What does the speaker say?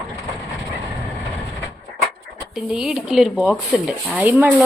ഈ ഇടുക്കിലൊരു ബോക്സ് ഉണ്ട്, അയിമുള്ള.